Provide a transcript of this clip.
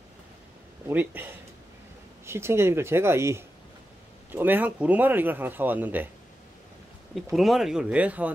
우리 시청자님들, 제가 이 쪼매한 구루마를 이걸 하나 사왔는데, 이 구루마를 이걸 왜